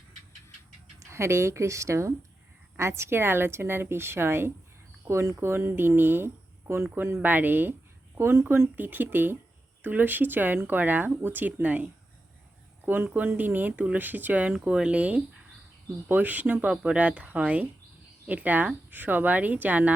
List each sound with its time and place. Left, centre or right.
0.9 s speech: right
8.2 s speech: right
8.7 s speech: right